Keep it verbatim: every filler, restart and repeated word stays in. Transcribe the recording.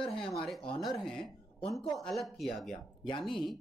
हैं, हमारे ऑनर हैं, उनको अलग किया गया, यानी।